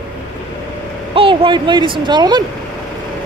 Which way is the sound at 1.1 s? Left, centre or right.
Right.